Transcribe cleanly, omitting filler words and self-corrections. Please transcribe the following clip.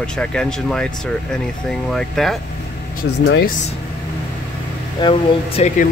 Check engine lights or anything like that, which is nice. And we'll take a